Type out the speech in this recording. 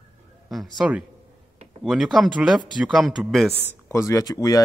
Sorry. When you come to left, you come to base, because we are